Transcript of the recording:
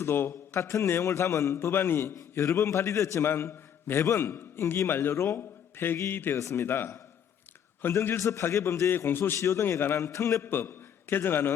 같은 내용을 담은 법안이 여러 번 발의되었지만 매번 임기 만료로 폐기되었습니다. 헌정질서 파괴범죄의 공소시효 등에 관한 특례법 개정안은